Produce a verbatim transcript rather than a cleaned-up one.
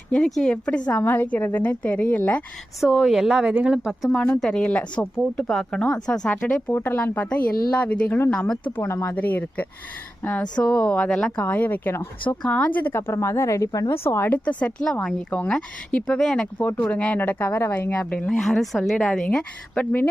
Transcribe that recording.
எனக்கு எப்படி சமாளிக்கிறதுன்னே தெரியல. ஸோ எல்லா விதைகளும் பத்துமானும் தெரியல. ஸோ போட்டு பார்க்கணும். ஸோ சாட்டர்டே போட்டுடலான்னு பார்த்தா எல்லா விதைகளும் நமத்து போன மாதிரி இருக்குது. ஸோ அதெல்லாம் காய வைக்கணும். ஸோ காஞ்சதுக்கு அப்புறமா தான் ரெடி பண்ணுவேன். ஸோ அடுத்த செட்டில் வாங்கிக்கோங்க. இப்போவே எனக்கு போட்டு விடுங்க, என்னோடய கவரை வைங்க அப்படின்லாம் யாரும் சொல்லிடாதீங்க. But mini.